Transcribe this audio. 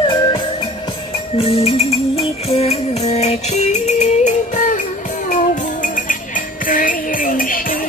你可知道我爱谁？